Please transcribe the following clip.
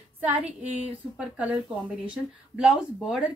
Sari super colour combination, blouse border.